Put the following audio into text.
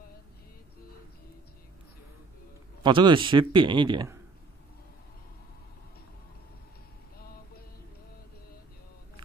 把这个写扁一点。